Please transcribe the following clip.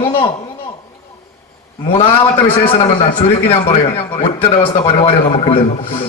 മൂന്നാമത്തെ വിശേഷണം എന്താ? ചുരുക്കി ഞാൻ പറയാം, ഒറ്റ ദിവസത്തെ പരിപാടി നമുക്കില്ലല്ലോ.